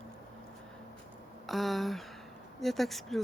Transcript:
А я так сплю.